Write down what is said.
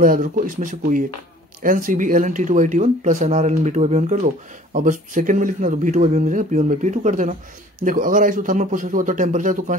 याद रखो, इसमें से कोई एक NCB ln T2 by T1 plus NR ln V2 by V1 कर लो। और बस सेकंड में लिखना तो V2 by V1 में P1 by P2 कर देना। देखो अगर आइसोथर्मल प्रोसेस हुआ तो टेम्परेचर तो।